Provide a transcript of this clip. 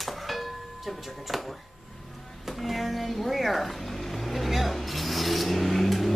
Temperature controller. And then we are good to go.